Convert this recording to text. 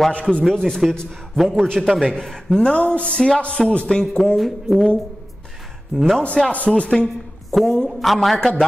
Acho que os meus inscritos vão curtir também. Não se assustem com a marca.